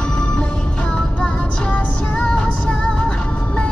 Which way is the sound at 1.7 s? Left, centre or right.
Centre.